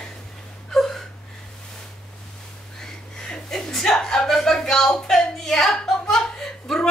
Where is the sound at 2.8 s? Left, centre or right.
Centre.